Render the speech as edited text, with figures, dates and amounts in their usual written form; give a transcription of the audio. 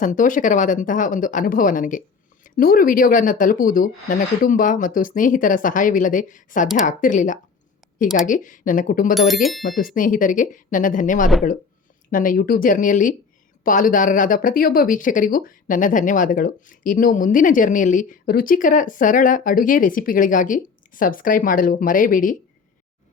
ಸಂತೋಷಕರವಾದಂತಹ ಒಂದು ಅನುಭವ ನನಗೆ. 100 ವಿಡಿಯೋಗಳನ್ನು ತಲುಪುವುದು ನನ್ನ ಕುಟುಂಬ ಮತ್ತು ಸ್ನೇಹಿತರ ಸಹಾಯವಿಲ್ಲದೆ ಸಾಧ್ಯ ಆಗ್ತಿರಲಿಲ್ಲ. ಹೀಗಾಗಿ ನನ್ನ ಕುಟುಂಬದವರಿಗೆ ಮತ್ತು ಸ್ನೇಹಿತರಿಗೆ ನನ್ನ ಧನ್ಯವಾದಗಳು. ನನ್ನ ಯೂಟ್ಯೂಬ್ ಜರ್ನಿಯಲ್ಲಿ ಪಾಲುದಾರರಾದ ಪ್ರತಿಯೊಬ್ಬ ವೀಕ್ಷಕರಿಗೂ ನನ್ನ ಧನ್ಯವಾದಗಳು. ಇನ್ನು ಮುಂದಿನ ಜರ್ನಿಯಲ್ಲಿ ರುಚಿಕರ ಸರಳ ಅಡುಗೆ ರೆಸಿಪಿಗಳಿಗಾಗಿ ಸಬ್ಸ್ಕ್ರೈಬ್ ಮಾಡಲು ಮರೆಯಬೇಡಿ.